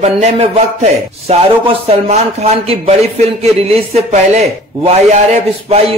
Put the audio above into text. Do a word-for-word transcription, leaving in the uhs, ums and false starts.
बनने में वक्त है। शाहरुख और सलमान खान की बड़ी फिल्म की रिलीज से पहले Y R F spy.